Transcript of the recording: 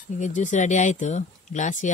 ಈಗ juice ready ಆಯಿತು. ಗ್ಲಾಸಿಗೆ.